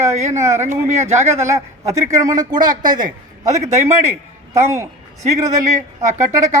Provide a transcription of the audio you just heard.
ಏನು ರಂಗಭೂಮಿಯ ಜಾಗದಲ್ಲ ಅತಿಕ್ರಮಣ ಕೂಡ ಆಗ್ತಾ ಇದೆ. ಅದಕ್ಕೆ ದಯಮಾಡಿ ತಾವು ಶೀಘ್ರದಲ್ಲಿ ಆ ಕಟ್ಟಡ.